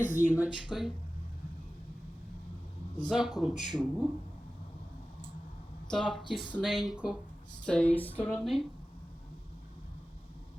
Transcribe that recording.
Резиночкою закручу так тісненько з цієї сторони.